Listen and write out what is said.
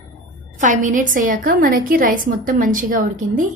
5 minutes అయ్యాక మనకి rice మొత్తం మంచిగా ఉడికింది.